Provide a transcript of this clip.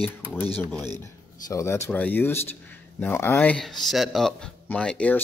Razor blade. So that's what I used. Now I set up my air.